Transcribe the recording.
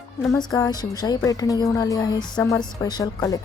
नमस्कार, शिवशाही पैठणी घेऊन आली आहे समर स्पेशल कलेक्शन.